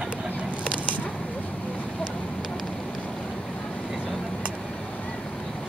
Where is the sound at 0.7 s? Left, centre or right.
Left.